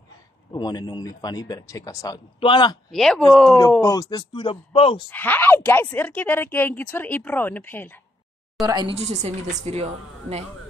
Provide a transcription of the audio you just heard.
The one and only funny. You better check us out. Ntwana, Yebo. Let's do the boast. Let's do the boast. Hi guys, e re ke berekeng, ke tshwere apron phela. I need you to send me this video, ne?